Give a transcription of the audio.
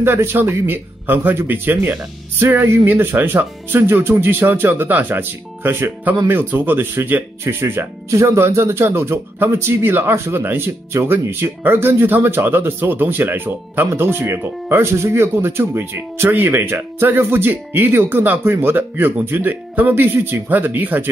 带着枪的渔民很快就被歼灭了。虽然渔民的船上甚至有重机枪这样的大杀器，可是他们没有足够的时间去施展。这场短暂的战斗中，他们击毙了20个男性，9个女性。而根据他们找到的所有东西来说，他们都是越共，而且是越共的正规军。这意味着在这附近一定有更大规模的越共军队，他们必须尽快的离开这。